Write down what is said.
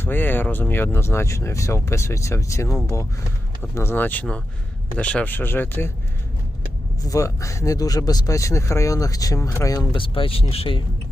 Своє, я розумію, однозначно, і все вписується в ціну, бо однозначно дешевше жити в не дуже безпечних районах, чим район безпечніший.